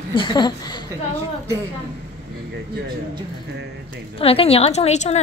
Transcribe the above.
Thaum koj nyiam ob tshooj los ib tshooj na.